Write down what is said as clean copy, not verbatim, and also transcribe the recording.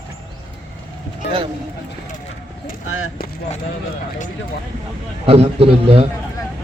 আলহামদুলিল্লাহ।